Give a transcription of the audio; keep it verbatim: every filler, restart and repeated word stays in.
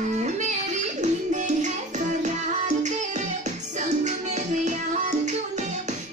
मेरी नींदें है फरार तेरे संग मेरे यार तूने।